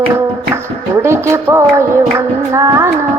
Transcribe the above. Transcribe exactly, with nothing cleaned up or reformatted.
ఉడికిపోయి ఉన్నాను.